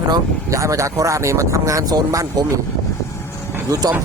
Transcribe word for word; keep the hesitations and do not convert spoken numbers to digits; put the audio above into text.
พี่น้องย้ายมาจากโคราชนี่มาทำงานโซนบ้านผมนี่ อยู่จอม